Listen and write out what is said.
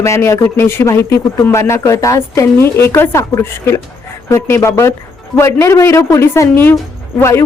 दरम्यान या घटनेची माहिती कुटुंबांना कळताच त्यांनी एकच आक्रोश केला. घटनेबाबत वडनेर भैरव पोलिसांनी वायू.